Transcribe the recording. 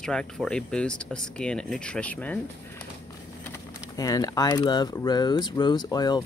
Extract for a boost of skin nourishment. And I love rose oil.